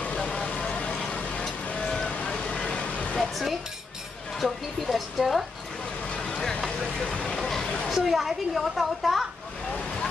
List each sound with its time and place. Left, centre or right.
0.1 s vehicle: left
2.0 s vehicle: left
2.9 s a sound: left
3.2 s clink: centre
4.4 s a woman's voice: centre
6.1 s vehicle: left
7.9 s a woman's voice: centre